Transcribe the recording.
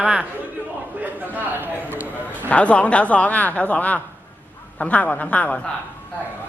มา แถวสองแถวสองอ่ะแถวสองอ่ะ ทำท่าก่อนทำท่าก่อน